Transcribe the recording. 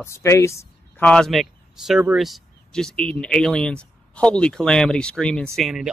Space, cosmic, Cerberus, just eating aliens, holy calamity, screaming insanity.